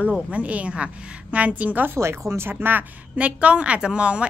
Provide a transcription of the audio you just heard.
โหลกนั่นเองค่ะ งานจริงก็สวยคมชัดมาก ในกล้องอาจจะมองว่า